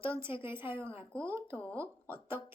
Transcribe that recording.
어떤 책을 사용하고 또 어떻게